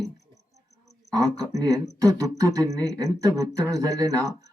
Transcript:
నీ ఎంత దుక్కి దున్ని ఎంత విత్తనాలు చల్లినా.